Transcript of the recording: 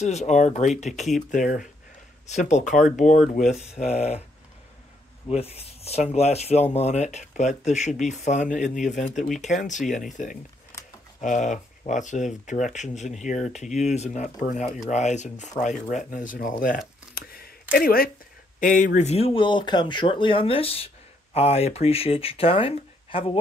Are great to keep. Their simple cardboard with sunglass film on it, but this should be fun in the event that we can see anything. Lots of directions in here to use and not burn out your eyes and fry your retinas and all that. Anyway, a review will come shortly on this. I appreciate your time. Have a